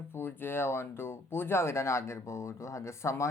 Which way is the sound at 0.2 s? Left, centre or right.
Left.